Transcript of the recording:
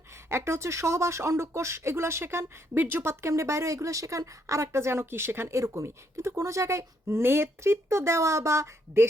একটা হচ্ছে সহবাস, অন্ডকোষ এগুলা শেখান, বীর্যপাত কেমনে বাইরে এগুলো শেখান, আর একটা যেন কি শেখান, এরকমই। কিন্তু কোনো জায়গায় নেতৃত্ব দেওয়া বা দেশ।